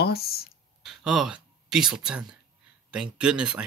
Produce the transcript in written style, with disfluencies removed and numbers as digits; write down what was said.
Boss? Oh, Diesel 10. Thank goodness I